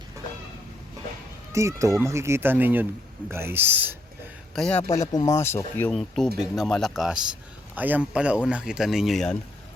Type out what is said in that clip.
Dito, makikita ninyo guys, kaya pala pumasok yung tubig na malakas. Ayan pala, oh, nakita ninyo yan.